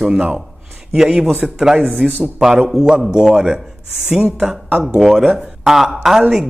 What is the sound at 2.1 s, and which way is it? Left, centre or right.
Speech, right.